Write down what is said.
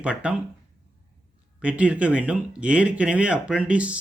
பட்டம் பெற்றிருக்க வேண்டும். ஏற்கனவே அப்ரண்டிஸ்.